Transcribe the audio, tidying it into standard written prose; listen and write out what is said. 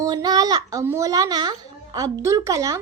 Maulana Abdul Kalam.